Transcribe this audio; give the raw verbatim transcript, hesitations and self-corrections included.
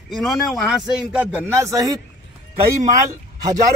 इन्होंने वहां से इनका गन्ना सहित कई माल हजारों।